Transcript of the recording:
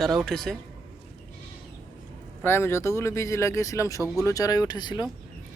চারা উঠেছে। প্রায় আমি যতগুলো বীজ লাগিয়েছিলাম সবগুলো চারাই উঠেছিল।